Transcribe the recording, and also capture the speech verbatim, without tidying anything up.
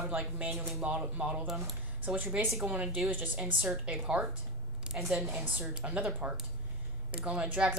Like manually model, model them. So what you basically wanna do is just insert a part and then insert another part. You're gonna drag